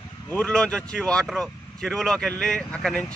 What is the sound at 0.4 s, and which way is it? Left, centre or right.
Speech, centre.